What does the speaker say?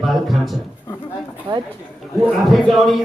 नेपाल खान्छ। ऊ आफै गाउने।